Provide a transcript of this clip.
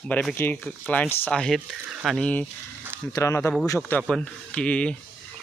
बऱ्यापैकी क्लायंट्स आहेत. आणि मित्रांनो, आता बघू शकतो आपण की.